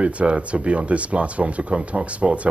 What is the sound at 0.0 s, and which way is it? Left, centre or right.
Speech, right.